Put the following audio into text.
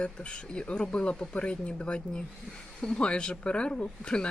Тож робила попередні 2 дні майже перерву, принаймні.